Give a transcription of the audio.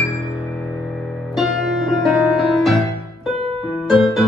(no speech)